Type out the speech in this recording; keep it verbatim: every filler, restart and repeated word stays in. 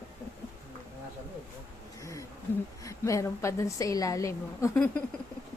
Nga sa loob, oh. Meron pa dun sa ilalim, oh.